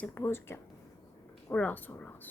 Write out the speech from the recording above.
지금 보여줄게요. 올라왔어, 올라왔어.